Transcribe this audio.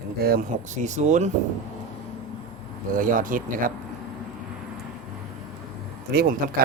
มือนเดิม 640 เบอร์ยอดฮิตนะครับ ตัวนี้ผมทำการ